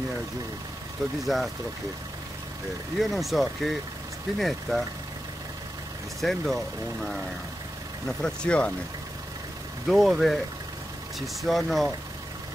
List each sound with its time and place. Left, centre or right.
1.2 s speech: centre
3.0 s speech: centre
6.2 s speech: centre
9.8 s speech: centre